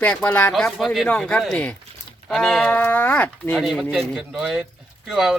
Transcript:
ปลกประหลาดครับพ่อพี่น้องครับนี่ อันนี้ ปาดนี่ อันนี้มันเต้น นี่ ขึ้นโดย คือว่า